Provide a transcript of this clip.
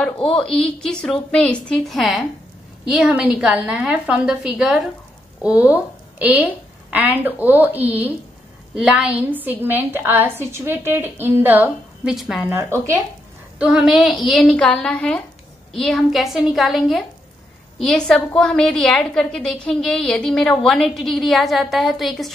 और OE किस रूप में स्थित है ये हमें निकालना है। From the figure OA and OE line segment are situated in the which manner. Okay, तो हमें ये निकालना है। ये हम कैसे निकालेंगे, ये सबको हम यदि ऐड करके देखेंगे, यदि मेरा 180 डिग्री आ जाता है तो एक।